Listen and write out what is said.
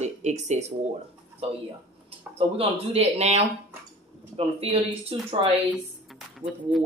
The excess water. So yeah. So we're gonna do that now. We're gonna fill these two trays with water.